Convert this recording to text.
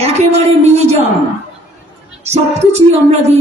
একেবারে নিয়ে যান, সবকিছুই আমরা দিয়ে।